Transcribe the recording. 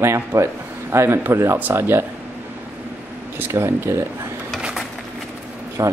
Lamp, but I haven't put it outside yet. Just go ahead and get it. Try.